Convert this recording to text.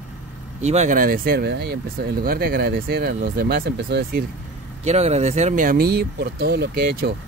Iba a agradecer, ¿verdad? Y empezó, en lugar de agradecer a los demás, empezó a decir, quiero agradecerme a mí por todo lo que he hecho.